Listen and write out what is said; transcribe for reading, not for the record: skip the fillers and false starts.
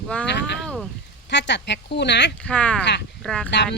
ว้าว ถ้าจัดแพ็คคู่นะ ค่ะ ค่ะ ราคา ดำ